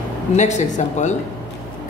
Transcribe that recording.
Next example.